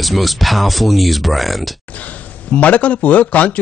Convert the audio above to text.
Most powerful news brand. Madakalapuwa Kanchi.